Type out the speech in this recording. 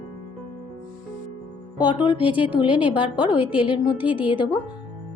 পটল ভেজে তুলে নেবার পর ওই তেলের মধ্যেই দিয়ে দেবো।